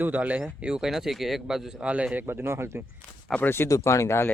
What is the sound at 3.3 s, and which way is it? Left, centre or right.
Speech, left.